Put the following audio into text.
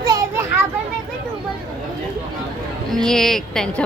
Baby, हा पण baby, तू पण. मी एक त्यांच्या.